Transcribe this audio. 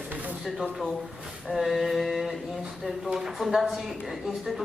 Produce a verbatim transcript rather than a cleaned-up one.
Instytutu, Instytut, Fundacji Instytut.